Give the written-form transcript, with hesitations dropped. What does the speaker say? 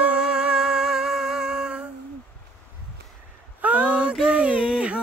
आ गए।